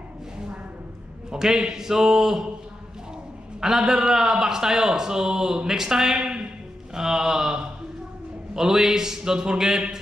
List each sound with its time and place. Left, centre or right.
1.3 s a man's voice: centre
3.6 s a man's voice: centre
6.9 s a sound: centre
8.5 s a man's voice: centre